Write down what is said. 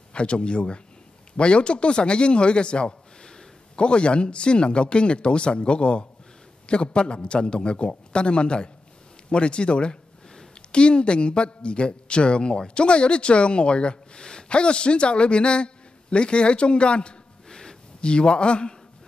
係重要嘅。唯有捉到神嘅應許嘅時候，嗰個人先能夠經歷到神嗰個一個不能震動嘅國。但係問題，我哋知道咧，堅定不移嘅障礙，總係有啲障礙嘅。喺個選擇裏邊咧，你企喺中間疑惑啊。